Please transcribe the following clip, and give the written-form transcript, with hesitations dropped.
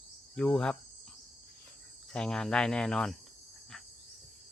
อยู่ครับ ใช้งานได้แน่นอน